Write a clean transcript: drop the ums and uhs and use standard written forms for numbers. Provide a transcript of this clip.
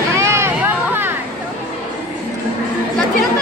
É, vamos lá. Já tira.